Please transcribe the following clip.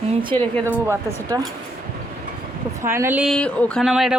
নিচে রেখে দেবো বাতাসাটা। তো ফাইনালি ওখানে আমার এটা।